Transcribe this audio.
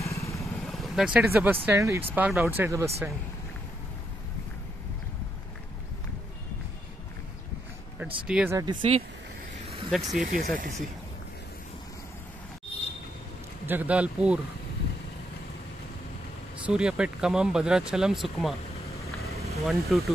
That side is the bus stand. It's parked outside the bus stand. That's TSRTC. That's APSRTC. Jagdalpur, Suryapet, Khammam, Bhadrachalam, Sukma. 122.